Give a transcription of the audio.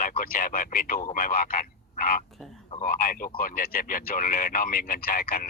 ไลค์กดแชร์ไปผิดถูกก็ไม่ว่ากันนะ ค่ะ ขอให้ทุกคนอย่าเจ็บอย่าจนเลยเนาะมีเงินใช้กัน